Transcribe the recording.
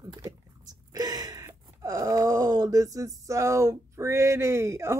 it. Oh, this is so pretty. Oh.